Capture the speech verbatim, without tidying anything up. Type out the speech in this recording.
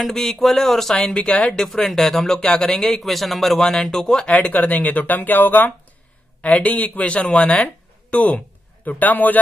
भी इक्वल है और साइन भी क्या है, डिफरेंट है। तो हम लोग क्या करेंगे, equation number one and two को ऐड कर देंगे। तो टर्म क्या होगा, adding equation one and two, तो टर्म हो जाए।